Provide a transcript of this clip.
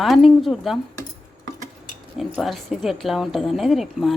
Morning చూద్దాం నేను పరిస్థితి ఎట్లా ఉంటుంది అనేది రేపు మార్నింగ్.